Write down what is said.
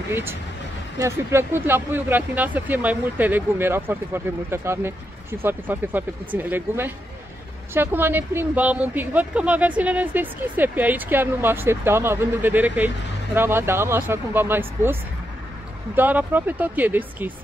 Aici. Mi-ar fi plăcut la puiul gratinat să fie mai multe legume, era foarte, foarte multă carne și foarte, foarte, foarte puține legume. Și acum ne plimbăm un pic. Văd că magazinele sunt deschise pe aici, chiar nu mă așteptam, având în vedere că e Ramadan, așa cum v-am mai spus. Dar aproape tot e deschis.